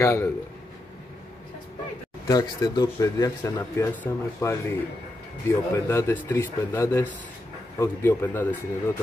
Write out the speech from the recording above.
Κάνε εδώ. Κοιτάξτε εδώ, παιδιά, ξαναπιάσαμε πάλι δύο πεντάδες, τρεις πεντάδες. Όχι, δύο πεντάδες είναι εδώ.